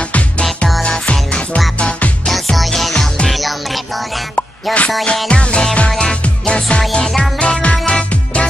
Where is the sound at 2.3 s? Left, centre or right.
Centre.